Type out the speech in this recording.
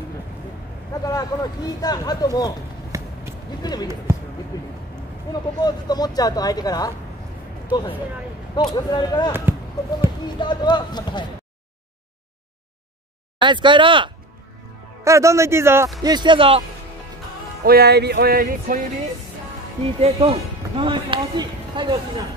だからこの引いた後もゆっくりでもいいです。ゆっくりでもここをずっと持っちゃうと相手からどうされる？そう、寄せられるから、ここの引いた後はまた早い。ナイス、帰ろう。からどんどんいっていいぞ。よし、来たぞ。親指、親指、小指、引いて、トン。ナイス、惜しい。最後惜しいな。